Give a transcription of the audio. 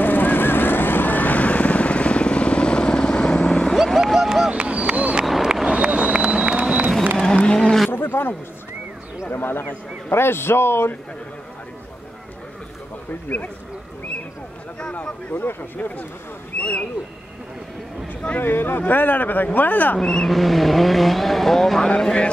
Στροφή πάνω που. Ρε μαλάκα. Ρε ζων. Τον έχασε, έφυγε. Έλα ρε παιδάκι μου, έλα. Ω, μαλάκα.